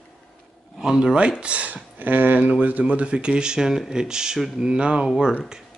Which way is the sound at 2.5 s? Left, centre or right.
Right.